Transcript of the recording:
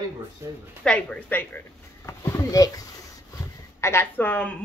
Savor. Next, I got some